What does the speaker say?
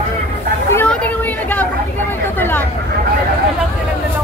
Tingnan mo yung nag-aabot. Tingnan mo yung tutulak.